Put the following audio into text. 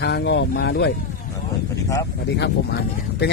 ช้างก็มาด้วย สวัสดีครับ สวัสดีครับผม นี่เป็นไง